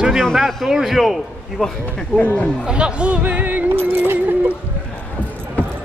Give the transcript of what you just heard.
Tutti on that Torgio. I'm not moving.